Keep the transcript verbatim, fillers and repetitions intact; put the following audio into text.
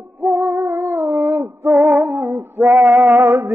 كنتم صادقين.